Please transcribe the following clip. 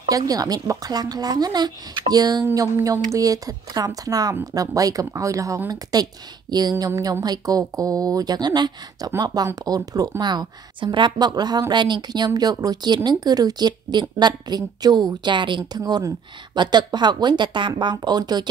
ចឹងយើងអត់មានបុកខ្លាំងខ្លាំងណា យើងញុំញុំវាថ្នមថ្នម ដើម្បីកុំឲ្យល្ហុងនឹងខ្ទេច យើងញុំញុំឲ្យកូកូអញ្ចឹងណា។ តមកបងប្អូនភ្លក់មក។ សម្រាប់បុកល្ហុងដែលនាងខ្ញុំយករសជាតិនឹង គឺរសជាតិរាងដិត រាងជូរ ចា រាងធ្ងន់។ បើទឹកប្រហុកវិញ តែតាមបងប្អូនចូល។